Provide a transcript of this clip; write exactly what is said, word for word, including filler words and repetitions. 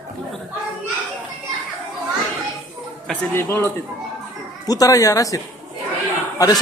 Kasih di mulut itu. Putar aja, Rasid. Ada.